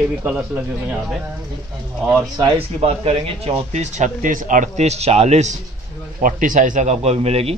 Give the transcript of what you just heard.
ये भी कलर्स लगे हुए हैं यहाँ पे। और साइज की बात करेंगे 34, 36, 38, 40, 40 साइज तक आपको अभी मिलेगी।